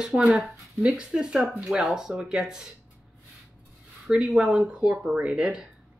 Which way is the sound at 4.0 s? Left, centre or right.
Centre.